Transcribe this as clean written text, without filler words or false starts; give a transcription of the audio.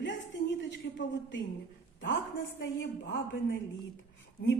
Сріблясті ніточки павутиння. Так настає бабине літо. Дні.